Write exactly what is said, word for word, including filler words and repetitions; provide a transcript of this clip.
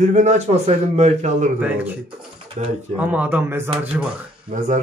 Dürbünü açmasaydım belki alırdım Belki. Orada. Belki yani. Ama adam mezarcı bak. Mezar.